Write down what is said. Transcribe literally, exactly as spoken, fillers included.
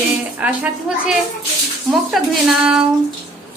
আর সাথে হচ্ছে মুখটা ধুয়ে নাও।